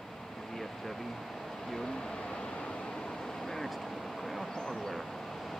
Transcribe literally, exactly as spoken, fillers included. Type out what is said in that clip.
V F W, Yodin, next Crown Hardware.